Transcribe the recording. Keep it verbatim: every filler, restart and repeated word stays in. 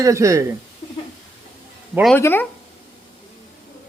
গেছে, বড় হয়েছে না?